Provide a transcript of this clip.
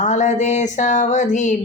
కాలదేశావధి.